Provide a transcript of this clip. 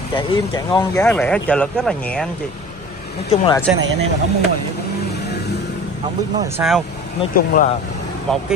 Chạy im chạy ngon, giá rẻ, trợ lực rất là nhẹ anh chị. Nói chung là xe này anh em mà không mua mình cũng không biết nói là sao. Nói chung là một cái.